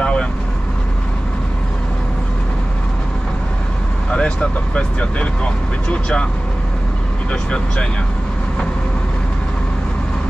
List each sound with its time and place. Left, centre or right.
0.0 s vehicle: centre
4.1 s speech: centre
7.5 s speech: centre